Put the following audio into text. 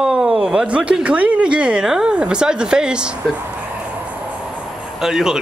Bud's looking clean again, huh? Besides the face. Oh, you look